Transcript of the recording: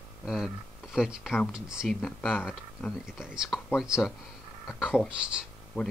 £30 didn't seem that bad, and that is quite a cost when it